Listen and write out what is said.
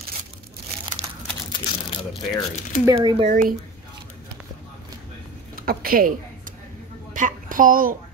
Getting another berry. Berry, berry. Okay. Paul.